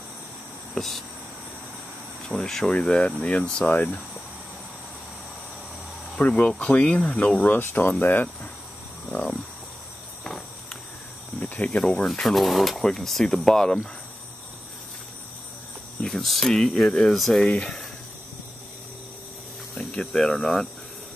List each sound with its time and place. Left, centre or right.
0.7 s insect: centre
2.2 s speech: centre; by 4.0 s left
6.1 s speech: centre
7.5 s speech: left
10.2 s walk: centre
11.3 s speech: left
11.8 s speech: centre
16.0 s speech: centre
19.7 s speech: centre